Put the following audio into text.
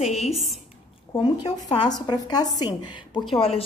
Como que eu faço pra ficar assim? Porque, olha,